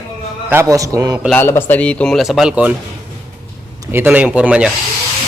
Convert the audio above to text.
Tapos kung lalabas tayo dito mula sa balkon, ito na yung forma niya.